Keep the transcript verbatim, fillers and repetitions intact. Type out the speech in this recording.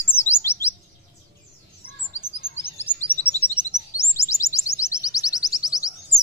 (no speech)